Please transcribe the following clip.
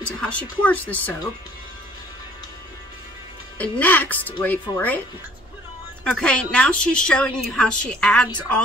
How she pours the soap. And next, wait for it. Okay, now she's showing you how she adds all